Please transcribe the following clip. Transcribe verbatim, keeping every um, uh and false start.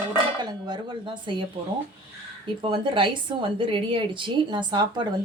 உருளைக்கிழங்கு வறுவல் தான் செய்ய போகிறோம். இப்போ வந்து ரைஸும் வந்து ரெடி ஆயிடுச்சு. நான் சாப்பாடு வந்து.